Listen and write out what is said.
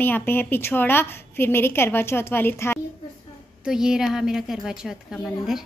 यहाँ पे है पिछौड़ा, फिर मेरे करवा चौथ वाली थाली। तो ये रहा मेरा करवा चौथ का मंदिर।